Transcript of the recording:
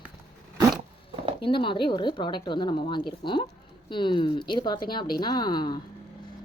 இந்த மாதிரி ஒரு ப்ராடக்ட் வந்து நம்ம வாங்கியிருக்கோம். இது பார்த்தீங்க அப்படின்னா.